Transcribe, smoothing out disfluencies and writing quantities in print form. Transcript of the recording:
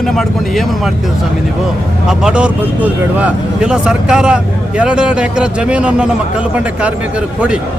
ಮಾಡ್ಕೊಂಡು ಏನು ಮಾಡ್ತೀರಿ ಸ್ವಾಮಿ ನೀವು? ಆ ಬಡವರು ಬದುಕೋದು ಬೇಡವಾ? ಇಲ್ಲ ಸರ್ಕಾರ 2-2 ಎಕರೆ ಜಮೀನನ್ನು ನಮ್ಮ ಕಲ್ಲುಬಂಡೆ ಕಾರ್ಮಿಕರಿಗೆ ಕೊಡಿ.